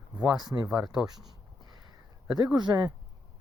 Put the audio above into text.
własnej wartości? Dlatego, że